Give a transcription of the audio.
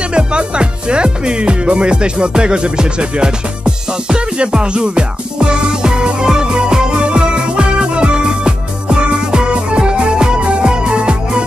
Ciebie pan tak czepił? Bo my jesteśmy od tego, żeby się czepiać. To czym się pan żółwia?